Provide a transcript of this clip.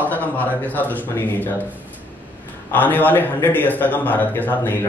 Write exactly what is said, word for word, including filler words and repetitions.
तक हम भारत के साथ दुश्मनी नहीं चाहते, आने वाले हंड्रेड ईयर्स तक हम भारत के साथ नहीं लड़।